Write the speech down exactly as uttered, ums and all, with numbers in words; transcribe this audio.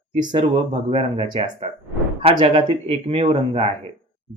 ती सर्व भगव्या रंगाची असतात. हा जगातील एकमेव रंग आहे.